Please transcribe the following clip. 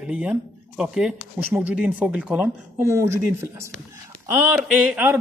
فعليا، okay، مش موجودين فوق ال column، هم موجودين في الأسفل. R A R.